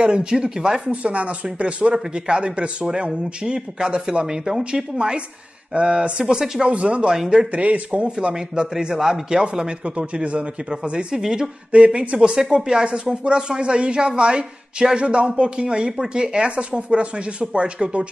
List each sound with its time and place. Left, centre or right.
0.0 s speech: right
0.6 s a man's voice: right
1.0 s speech: right
4.3 s a man's voice: centre
4.6 s speech: right
8.7 s a man's voice: right
9.9 s speech: right
11.1 s a man's voice: right
11.7 s speech: right
12.2 s a man's voice: right